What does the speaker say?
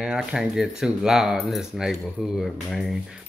I can't get too loud in this neighborhood, man.